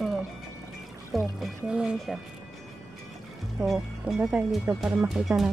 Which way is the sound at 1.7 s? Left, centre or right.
Centre.